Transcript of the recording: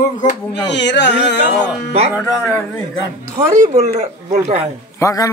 थोड़ी बोलता है। Makan.